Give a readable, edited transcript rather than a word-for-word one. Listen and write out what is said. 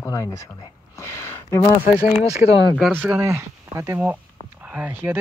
来ないんですよね。で、まあ、再三言いますけど、ガラスがね、こうやってもう、はい、日が出